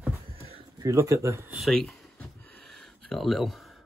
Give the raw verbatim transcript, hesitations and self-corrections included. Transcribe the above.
If you look at the seat, it's got a little